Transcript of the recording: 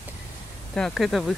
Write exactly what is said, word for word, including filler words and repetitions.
Так, это выход.